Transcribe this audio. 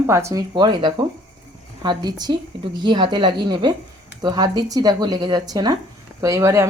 5 minute পর এই দেখো হাত দিচ্ছি, একটু ঘি হাতে লাগিয়ে নেবে। তো হাত দিচ্ছি, দেখো লেগে যাচ্ছে না। তো এবারে আমি